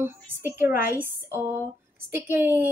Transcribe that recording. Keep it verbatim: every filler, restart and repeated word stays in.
Sticky rice o sticky.